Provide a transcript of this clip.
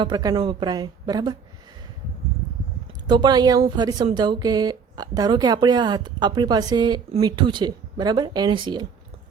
પ્રકારના વપરાય, બરાબર? તો પણ અહીંયા હું ફરી સમજાવું કે ધારો કે આપણી પાસે મીઠું છે, બરાબર, NaCl.